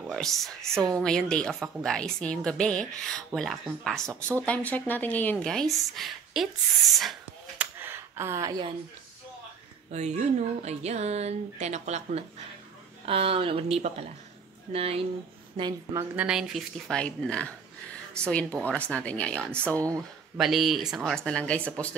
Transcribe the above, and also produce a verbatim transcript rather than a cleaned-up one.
Hours. So, ngayon day off ako, guys. Ngayong gabi, wala akong pasok. So, time check natin ngayon, guys. It's, uh, ayan. Ayun, oh, ayan. ten o'clock na. Ah, uh, hindi pa pala. nine, nine, mag na nine fifty-five na. So, yun po oras natin ngayon. So, bali, isang oras na lang, guys. Supposed to